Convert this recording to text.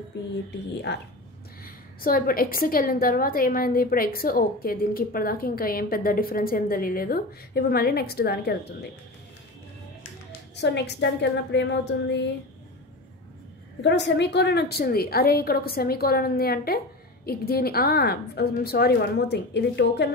PTR. So ఇప్పుడు ఎక్స్కి వెళ్ళిన తర్వాత ఏమైంది? ఇప్పుడు ఎక్స్ ఓకే, దీనికి ఇప్పటిదాకా ఇంకా ఏం పెద్ద డిఫరెన్స్ ఏం తెలియలేదు. ఇప్పుడు మళ్ళీ నెక్స్ట్ దానికి వెళ్తుంది. సో నెక్స్ట్ దానికి వెళ్ళినప్పుడు ఏమవుతుంది? ఇక్కడ ఒక సెమీకోలన్ వచ్చింది. అరే ఇక్కడ ఒక సెమీకోలన్ ఉంది అంటే దీని, sorry one more thing, ఇది టోకెన్.